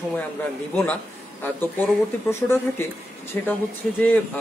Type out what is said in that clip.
সময় আমরা নিব না। তো পরবর্তী প্রশ্নটা থাকে সেটা হচ্ছে যে